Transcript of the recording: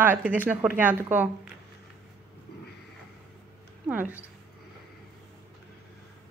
Α, επειδή είναι χωριάτικο. Μάλιστα.